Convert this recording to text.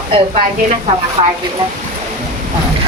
Pagi na, selamat pagi na.